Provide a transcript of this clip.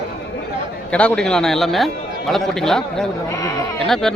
கெடா குட்டிங்களாண்ணா எல்லாமே? வளர்ப்பு குட்டிங்களா? என்ன பேர்?